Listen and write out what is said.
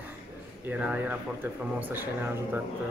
Era foarte frumos și ne-a ajutat.